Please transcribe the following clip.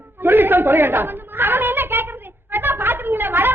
சொல்லித்தான் தொலையண்டா. அவனை என்ன கேக்குறது? அதான் பாக்குறீங்களே. வர.